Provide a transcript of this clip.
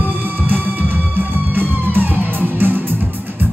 (no speech)